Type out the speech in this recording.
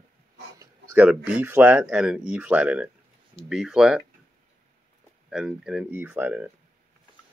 It's got a B flat and an E flat in it. B flat and an E flat in it.